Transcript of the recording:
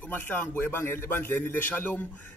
uMahlangu ebandleni leShalom.